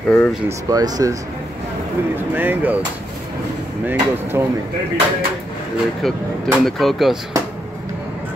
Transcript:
Herbs and spices. Look at these mangoes. Mangoes Tomy. They're doing the cocos.